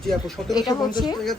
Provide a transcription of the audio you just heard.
জি আপু, 1750 টাকা।